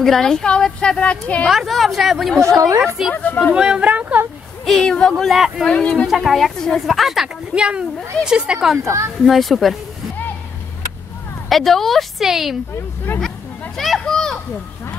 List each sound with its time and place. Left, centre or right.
0.0 s a woman's voice: centre
1.5 s a woman's voice: centre
2.4 s a woman's voice: right
3.0 s a woman's voice: centre; by 4.2 s right
4.6 s a woman's voice: centre
7.5 s a woman's voice: centre
8.8 s speech: right
9.3 s a woman's voice: centre
11.4 s a woman's voice: centre
13.1 s speech: left
13.7 s children playing: centre